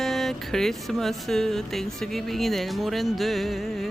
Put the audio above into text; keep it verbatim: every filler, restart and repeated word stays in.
크리스마스 Thanksgiving이 내일 모레인데.